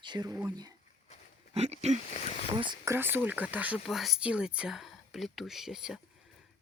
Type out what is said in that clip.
Червоні. Ось красолька та, що стілиться, плітущася.